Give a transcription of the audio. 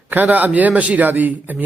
ခန္ဓာအမြဲမရှိတာသည်အမြ